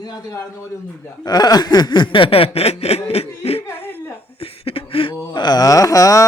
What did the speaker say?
ഇതിനകത്ത് കാണുന്ന പോലെ ഒന്നുമില്ല. ആഹാ.